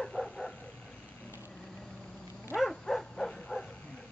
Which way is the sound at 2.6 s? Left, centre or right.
Centre.